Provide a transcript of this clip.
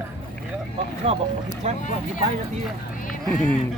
ชอบบอกที่แชมป์ว่าที่ไปจะตี